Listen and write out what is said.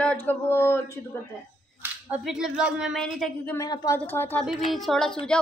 आज का व्लॉग शुरू करते हैं। और पिछले व्लॉग में मैं नहीं था क्योंकि मेरा पाँव दुखा था, अभी भी थोड़ा सूजा।